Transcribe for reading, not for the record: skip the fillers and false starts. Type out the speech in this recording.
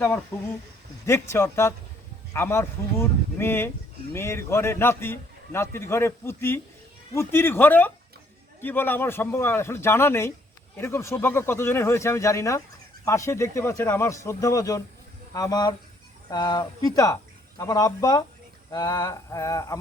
আমার ফুবু দেখছে, অর্থাৎ আমার ফুবুর মেয়ে, মেয়ের ঘরে নাতি, নাতির ঘরে পুতি, পুতির ঘরেও কি বলে আমার সম্ভব আসলে জানা নেই, এরকম সৌভাগ্য কতজনের হয়েছে আমি জানি না। পাশে দেখতে পাচ্ছেন আমার শ্রদ্ধাভাজন আমার পিতা, আমার আব্বা।